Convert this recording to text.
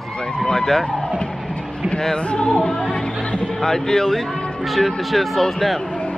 Anything like that. And ideally, it shouldn't slow us down.